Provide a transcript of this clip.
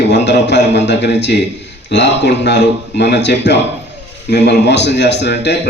100 రూపాయలు మన దగ్గర నుంచి లాక్కుంటున్నారు. మనం చెప్పాం మిమ్మల్ని మోసం చేస్తారంటే.